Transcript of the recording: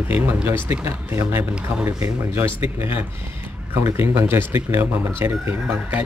Khiển bằng joystick đó, thì hôm nay mình không điều khiển bằng joystick nữa ha, không điều khiển bằng joystick nữa mà mình sẽ điều khiển bằng cái.